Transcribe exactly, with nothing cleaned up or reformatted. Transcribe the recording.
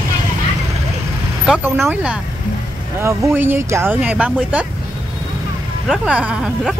Có câu nói là uh, vui như chợ ngày ba mươi Tết. Rất là rất.